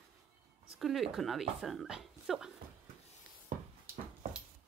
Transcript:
Skulle vi kunna visa den där. Så.